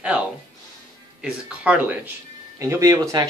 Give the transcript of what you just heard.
L is cartilage, and you'll be able to